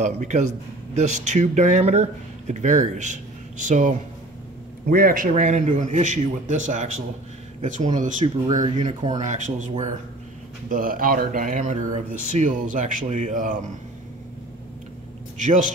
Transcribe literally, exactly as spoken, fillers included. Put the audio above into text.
Uh, because this tube diameter, it varies. So we actually ran into an issue with this axle. It's one of the super rare unicorn axles where the outer diameter of the seal is actually um, just